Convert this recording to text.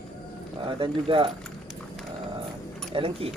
Dan juga Allen key.